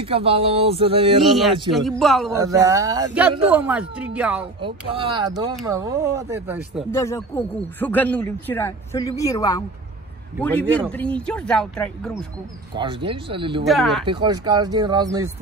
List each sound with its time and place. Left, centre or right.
0.0 s speech: centre
1.7 s speech: centre
2.3 s speech: centre
4.6 s speech: centre
6.9 s speech: centre
12.7 s speech: centre
13.7 s speech: centre
14.0 s speech: centre